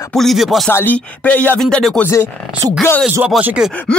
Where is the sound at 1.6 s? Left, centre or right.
Centre.